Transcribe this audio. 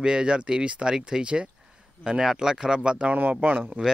2023 તારીખ થઈ છે અને આટલા ખરાબ વાતાવરણમાં પણ.